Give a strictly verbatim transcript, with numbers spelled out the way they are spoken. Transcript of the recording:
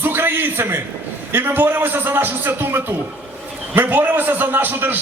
З українцями. І ми боремося за нашу святу мету. Ми боремося за нашу державу.